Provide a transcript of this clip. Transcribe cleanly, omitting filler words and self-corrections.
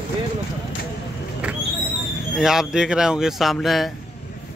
ये आप देख रहे होंगे सामने।